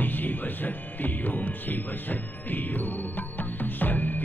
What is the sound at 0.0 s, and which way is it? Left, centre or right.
Speech, left.